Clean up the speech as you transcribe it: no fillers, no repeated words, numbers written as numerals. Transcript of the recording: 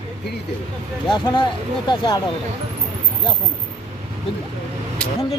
ফ্রিতে। রেশনে নিতেছে 18 টাকা রেশনে।